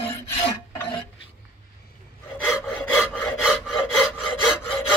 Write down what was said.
(no speech)